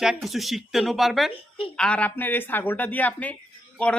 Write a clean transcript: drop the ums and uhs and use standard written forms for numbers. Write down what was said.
কিছু শিখতেও পারবেন। আর আপনার এই ছাগলটা দিয়ে আপনি।